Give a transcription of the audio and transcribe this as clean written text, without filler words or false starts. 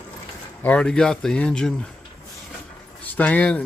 I already got the engine stand.